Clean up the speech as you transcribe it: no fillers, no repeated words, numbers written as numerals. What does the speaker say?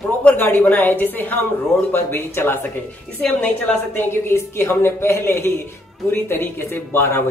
Proper गाड़ी बनाए जिसे हम रोड पर भी चला सके। इसे हम नहीं चला सकते हैं क्योंकि इसकी हमने पहले ही पूरी तरीके से 12